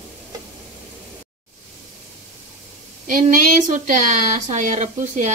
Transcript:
Ini sudah saya rebus ya.